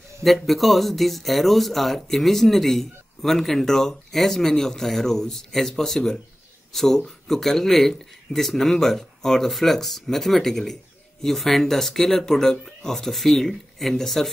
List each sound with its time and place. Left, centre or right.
0.2 s speech: centre